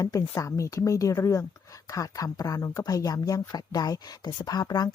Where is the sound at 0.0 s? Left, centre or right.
Left.